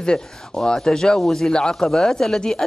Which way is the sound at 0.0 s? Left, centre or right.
Centre.